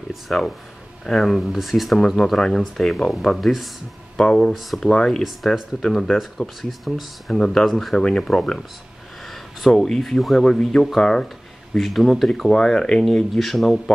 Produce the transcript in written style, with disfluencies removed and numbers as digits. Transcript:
itself and the system is not running stable. But this power supply is tested in the desktop systems and it doesn't have any problems. So if you have a video card which do not require any additional